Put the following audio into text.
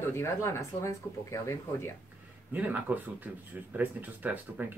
Do divadla na Slovensku, pokiaľ viem, chodia. Neviem, ako sú presne, čo stoja vstupenky.